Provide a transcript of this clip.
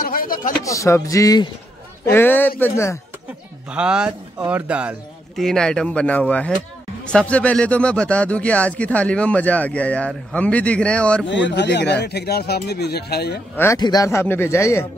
सब्जी, भात और दाल, 3 आइटम बना हुआ है। सबसे पहले तो मैं बता दूं कि आज की थाली में मजा आ गया यार, हम भी दिख रहे हैं और फूल भी दिख रहा है। ठेकेदार साहब ने भेजा है ये। हाँ, ठेकेदार साहब ने भेजा है ये।